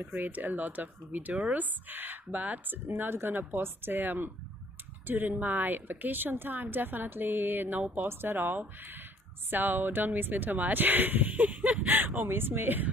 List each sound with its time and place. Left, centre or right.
0.0 s speech: right